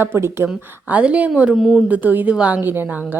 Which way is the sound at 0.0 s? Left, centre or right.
Right.